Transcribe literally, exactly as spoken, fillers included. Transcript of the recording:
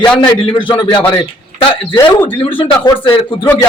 জ্ঞান নাই ডিলিমিটেশনের ব্যাপারে। তা যেও ডিলিমিটেশনটা করছে, ক্ষুদ্র জ্ঞান।